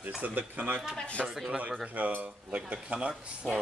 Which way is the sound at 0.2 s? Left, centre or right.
Right.